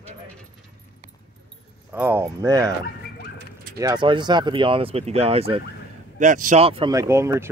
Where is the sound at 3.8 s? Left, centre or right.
Centre.